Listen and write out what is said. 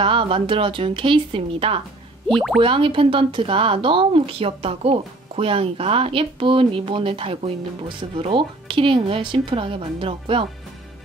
만들어준 케이스입니다. 이 고양이 펜던트가 너무 귀엽다고 고양이가 예쁜 리본을 달고 있는 모습으로 키링을 심플하게 만들었고요.